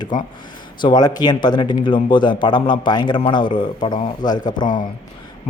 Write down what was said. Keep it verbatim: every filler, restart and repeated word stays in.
இருக்கும். ஸோ வழக்கு எண் பதினெட்டின் கீழ் ஒம்பது, அந்த படம்லாம் பயங்கரமான ஒரு படம். ஸோ அதுக்கப்புறம்.